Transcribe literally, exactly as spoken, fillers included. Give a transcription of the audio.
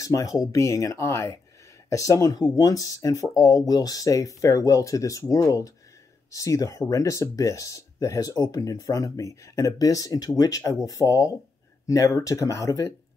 My whole being, and I, as someone who once and for all will say farewell to this world, see the horrendous abyss that has opened in front of me, an abyss into which I will fall, never to come out of it.